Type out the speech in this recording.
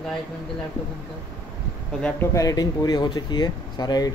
Light बंद कर, laptop बंद कर। तो लैपटॉप एडिटिंग पूरी हो चुकी है, सारा।